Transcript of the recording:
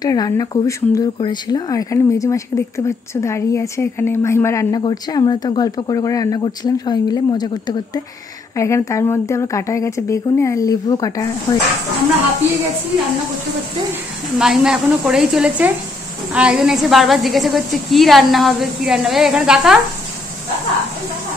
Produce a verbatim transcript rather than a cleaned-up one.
রান্না খুবই সুন্দর করেছিল। আর এখানে মেজো মাসিকে দেখতে পাচ্ছ দাঁড়িয়ে আছে, এখানে মাহিমা রান্না করছে। আমরা তো গল্প করে করে রান্না করছিলাম সবাই মিলে মজা করতে করতে। আর এখানে তার মধ্যে আবার কাটা হয়ে গেছে বেগুনি আর লেবুও কাটা হয়ে। আমরা হাঁপিয়ে গেছি রান্না করতে করতে, মাহিমা এখনো করেই চলেছে। আর একজন এসে বারবার জিজ্ঞাসা করছে কি রান্না হবে কি রান্না হবে। এখানে দেখা।